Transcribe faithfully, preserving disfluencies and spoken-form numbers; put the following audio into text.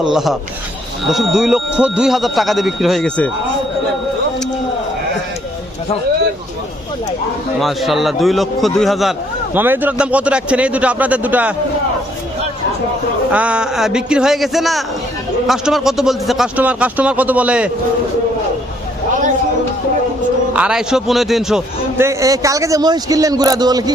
আল্লাহ। দর্শক, দুই লক্ষ দুই হাজার টাকা দিয়ে বিক্রি হয়ে গেছে। মাশাল্লাহ, দুই লক্ষ দুই হাজার। মামা, এই দুটার দাম কত রাখছেন? এই দুটো আপনাদের দুটা আহ, আহ, বিক্রি হয়ে গেছে না? কাস্টমার কত বলতেছে? কাস্টমার কাস্টমার কত বলে? আড়াইশো, পৌনে তিনশো। তো এ কালকে যে মহিষ কিনলেন গুড়া দুয়াল কি?